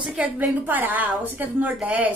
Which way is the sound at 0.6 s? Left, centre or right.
Right.